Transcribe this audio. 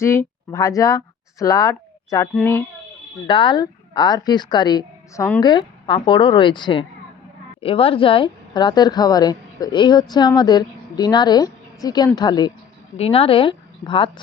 ভাজা, স্যালাড, চাটনি, ডাল আর fish curry, সঙ্গে পাঁপড়ও রয়েছে। এবার যাই রাতের খাবারে। তো এই হচ্ছে আমাদের ডিনারে চিকেন থালি। ডিনারে ভাত।